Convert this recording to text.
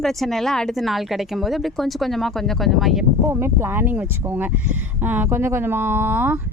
பிரச்சனை இல்லை. அடுத்த நாள் கிடைக்கும் போது அப்படி கொஞ்சம் கொஞ்சமாக கொஞ்சம் கொஞ்சமாக எப்போவுமே பிளானிங் வச்சுக்கோங்க. கொஞ்சம் கொஞ்சமாக.